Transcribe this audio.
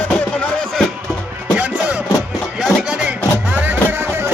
पुनर्वसन यांचं या ठिकाणी. महाराष्ट्र राज्य.